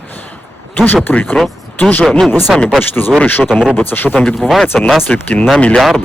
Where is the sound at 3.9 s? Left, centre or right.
Left.